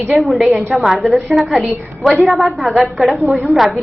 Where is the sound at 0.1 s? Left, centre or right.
Centre.